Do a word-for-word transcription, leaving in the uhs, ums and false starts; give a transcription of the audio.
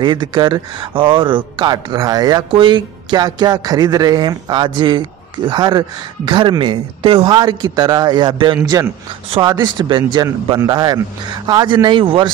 खरीद कर और काट रहा है या कोई क्या क्या खरीद रहे हैं। आज हर घर में त्योहार की तरह यह व्यंजन, स्वादिष्ट व्यंजन बन रहा है। आज नई वर्ष।